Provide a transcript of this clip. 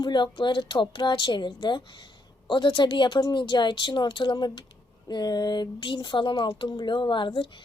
Blokları toprağa çevirdi. O da tabi yapamayacağı için ortalama 1000 falan altın bloğu vardır.